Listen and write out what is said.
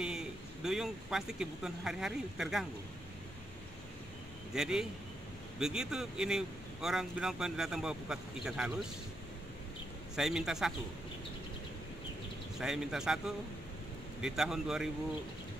Duyung pasti kebutuhan hari-hari terganggu. Jadi begitu ini orang Binongko datang bawa pukat ikan halus, saya minta satu. Saya minta satu di tahun 2000.